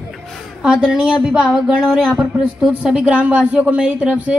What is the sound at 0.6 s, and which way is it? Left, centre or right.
A woman's voice, centre.